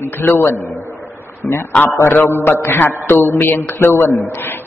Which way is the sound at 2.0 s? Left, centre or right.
Left.